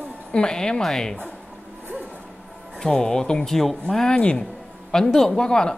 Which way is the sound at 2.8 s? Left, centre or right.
Centre.